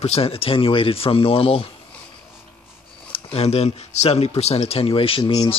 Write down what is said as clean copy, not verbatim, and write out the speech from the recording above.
Attenuated from normal. And then 70% attenuation means